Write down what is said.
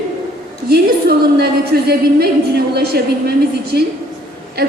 Yeni sorunları çözebilme gücüne ulaşabilmemiz için.